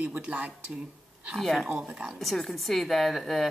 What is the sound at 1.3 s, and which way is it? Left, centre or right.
Speech, centre.